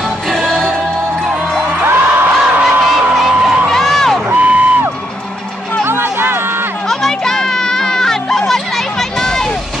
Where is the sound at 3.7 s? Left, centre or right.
Centre.